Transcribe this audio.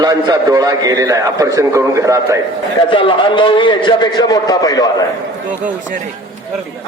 मुलांचा डोळा गेलेला आहे, ऑपरेशन करून घरात आहे. त्याचा लहान भाऊ याच्यापेक्षा मोठा पैलवान आहे. दोघं हुशार आहे.